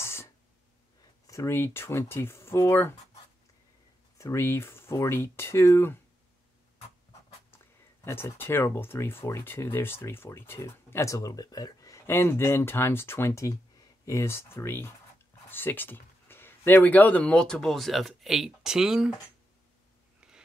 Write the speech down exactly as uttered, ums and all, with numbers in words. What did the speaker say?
three twenty-four, three forty-two. That's a terrible three forty-two. There's three forty-two. That's a little bit better. And then times twenty is three sixty. There we go, the multiples of eighteen.